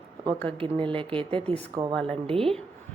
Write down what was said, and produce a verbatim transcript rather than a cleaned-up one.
ఒక గిన్నెలోకి అయితే తీసుకోవాలండి.